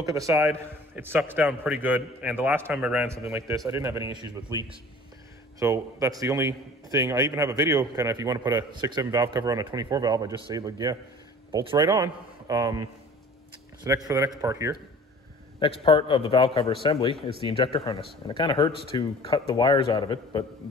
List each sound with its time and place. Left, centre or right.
0.0 s a man's voice: centre
5.6 s a man's voice: centre
13.8 s a man's voice: centre
15.6 s speech: left